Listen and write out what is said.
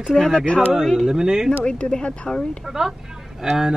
Do they have a Powerade? Lemonade? No, wait, do they have Powerade? For both? And